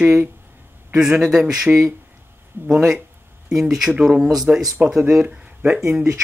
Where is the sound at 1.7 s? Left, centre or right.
Centre.